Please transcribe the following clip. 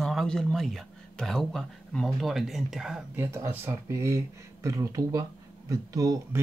هو عاوز المية. فهو موضوع الانتحاء بيتأثر بإيه؟ بالرطوبة، بالضوء.